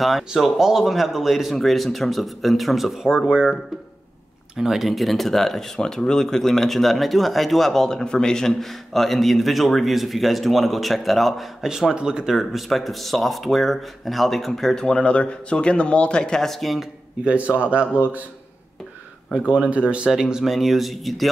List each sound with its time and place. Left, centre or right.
0.3 s speech: centre
4.6 s speech: centre
11.9 s speech: centre
15.0 s speech: left; by 16.8 s centre
17.2 s a man's voice: right
19.5 s a man's voice: right
20.1 s speech: centre
20.5 s speech: centre